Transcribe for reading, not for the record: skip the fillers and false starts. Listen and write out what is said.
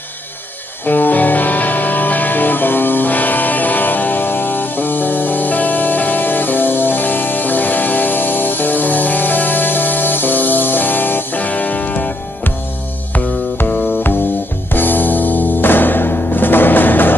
(no speech)